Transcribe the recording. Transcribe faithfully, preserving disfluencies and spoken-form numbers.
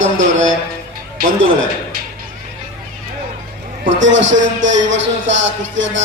ಮಾಧ್ಯಮದವರೇ, ಬಂಧುಗಳೇ, ಪ್ರತಿ ವರ್ಷದಂತೆ ಈ ವರ್ಷವೂ ಸಹ ಕುಸ್ತಿಯನ್ನ.